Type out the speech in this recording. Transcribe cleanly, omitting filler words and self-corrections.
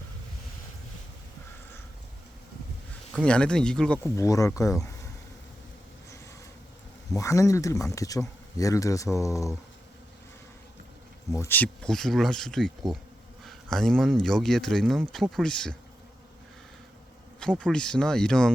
그럼 얘네들은 이걸 갖고 무엇 할까요? 뭐 하는 일들이 많겠죠. 예를 들어서 뭐 집 보수를 할 수도 있고, 아니면 여기에 들어있는 프로폴리스나 이런.